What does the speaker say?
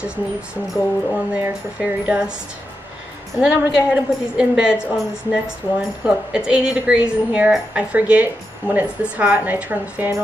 Just need some gold on there for fairy dust. And then I'm gonna go ahead and put these embeds on this next one. Look, it's 80 degrees in here. I forget when it's this hot and I turn the fan